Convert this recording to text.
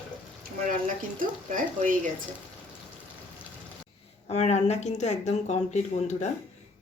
আমার রান্না কিন্তু প্রায় হয়েই গেছে। আমার রান্না কিন্তু একদম কমপ্লিট বন্ধুরা।